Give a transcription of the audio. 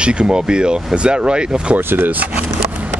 Chicomobile. Is that right? Of course it is.